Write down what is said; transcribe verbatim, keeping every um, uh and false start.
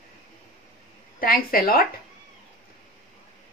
Thanks a lot.